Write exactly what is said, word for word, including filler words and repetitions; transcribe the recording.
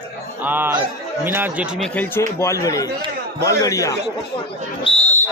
আর মিনাজ যে টিমে খেলছে বল বেড়ে বলবেড়িয়া।